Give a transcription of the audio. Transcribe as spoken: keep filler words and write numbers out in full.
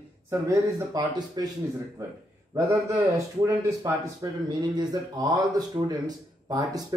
Sir, where is the participation is required? Whether the student is participated, meaning is that all the students participate.